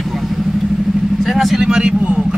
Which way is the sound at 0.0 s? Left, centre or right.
Centre.